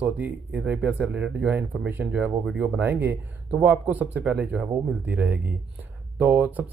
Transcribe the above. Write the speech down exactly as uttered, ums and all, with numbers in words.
Saudi Arabia से related जो है इन्फॉर्मेशन जो है वो वीडियो बनाएंगे तो वो आपको सबसे पहले जो है वो मिलती रहेगी। तो सबसे।